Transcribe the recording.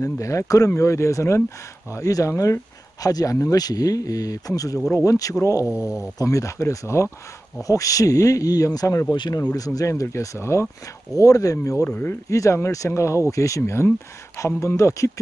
있는데 그런 묘에 대해서는 이장을 하지 않는 것이 풍수적으로 원칙으로 봅니다. 그래서 혹시 이 영상을 보시는 우리 선생님들께서 오래된 묘를 이장을 생각하고 계시면 한 번 더 깊이